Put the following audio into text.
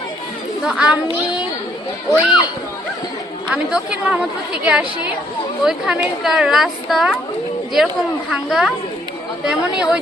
তো আমি দক্ষিণ মাহমুদপুর থেকে আসি। ওইখানকার রাস্তা যেরকম ভাঙ্গা তেমনই ওই।